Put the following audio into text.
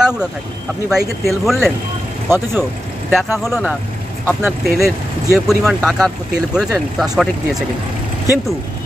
তাড়াহুড়ো থাকে, আপনি বাইকে তেল ভরলেন, অথচ দেখা হলো না আপনার তেলের যে পরিমাণ টাকার তেল ভরেছেন তা সঠিক দিয়েছে কিনা। কিন্তু